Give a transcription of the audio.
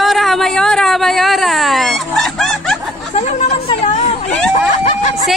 Mayora, Mayora, Mayora. Sayaw naman kayo.